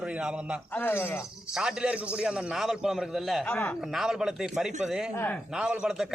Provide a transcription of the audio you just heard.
ஞாபகம் தான். காட்டிலே இருக்கக்கூடிய அந்த நாவல் பழம் இருக்குதுல்ல, நாவல் பழத்தை பறிப்பது, நாவல் பழத்தை.